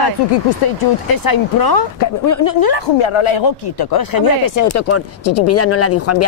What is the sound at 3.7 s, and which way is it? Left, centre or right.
Speech, left.